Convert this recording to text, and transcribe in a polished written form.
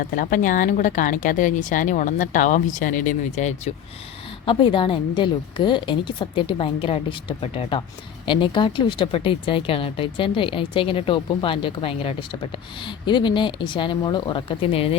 അപ്പം ഞാനും കൂടെ കാണിക്കാതെ കഴിഞ്ഞ് ഇശാനി ഉണർന്നിട്ടാവാം ഇശാനിയുടെ എന്ന് വിചാരിച്ചു. അപ്പോൾ ഇതാണ് എന്റെ ലുക്ക്. എനിക്ക് സത്യമായിട്ട് ഭയങ്കരമായിട്ട് ഇഷ്ടപ്പെട്ടു കേട്ടോ. എന്നെക്കാട്ടിലും ഇഷ്ടപ്പെട്ട ഇച്ചായ്ക്കാണ് കേട്ടോ. ഇച്ചായ്ക്ക് എന്റെ ടോപ്പും പാൻറ്റും ഒക്കെ ഭയങ്കരമായിട്ട് ഇഷ്ടപ്പെട്ടു. ഇത് പിന്നെ ഇശാനി മോള് ഉറക്കത്തിൽ നിന്ന്.